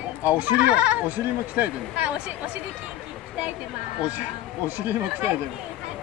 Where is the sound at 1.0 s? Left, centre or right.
Right.